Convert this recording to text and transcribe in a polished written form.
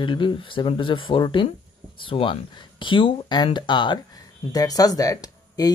It will be 7 to 14, so 1. Q and R that such that A.